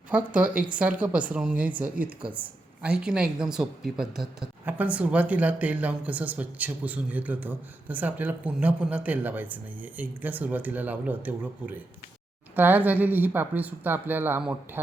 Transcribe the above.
फक्त एकसारखं पसरवून घ्यायचं इतकंच आहे की नाही एकदम सोपी पद्धत. आपण सुरुवातीला तेल लावून कसं स्वच्छ पुसून घेतलं होतं तसं आपल्याला पुन्हा पुन्हा तेल लावायचं नाही आहे. एकदा सुरुवातीला लावलं तेवढं पुरे. तयार झालेली ही पापडीसुद्धा आपल्याला मोठ्या.